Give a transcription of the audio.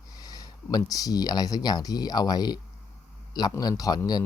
บัญชีอะไรสักอย่างที่เอาไว้ รับเงินถอนเงิน